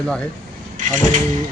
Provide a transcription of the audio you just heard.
आहे आणि.